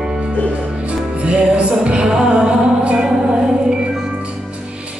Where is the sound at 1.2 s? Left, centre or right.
Right.